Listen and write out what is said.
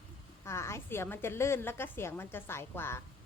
ไอเสียมันจะลื่นแล้วก็เสียงมันจะใสกว่า